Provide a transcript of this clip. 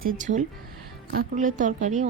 ঝোল, কাঁকরোলের তরকারি।